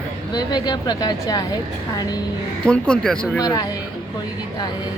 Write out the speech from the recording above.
वेगवेगळ्या प्रकारचे आहेत आणि कोणकोणते असं वेगळं? घुमर आहे, कोळीगीत आहे.